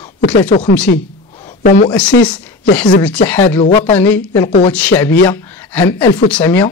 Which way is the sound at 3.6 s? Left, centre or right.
Left.